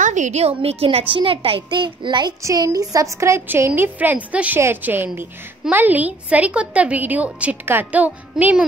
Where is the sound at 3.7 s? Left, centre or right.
Right.